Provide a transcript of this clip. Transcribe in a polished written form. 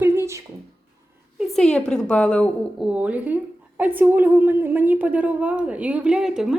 Попільничку. І це я придбала у Ольги, а цю Ольгу мені подарувала. І уявляєте, в